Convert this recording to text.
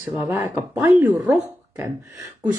Väega palju rohkem kui.